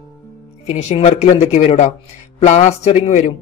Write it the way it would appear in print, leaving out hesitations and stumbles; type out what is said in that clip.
Finishing വർക്കിൽ എന്തൊക്കെ വരൂടാ? Plastering വരും.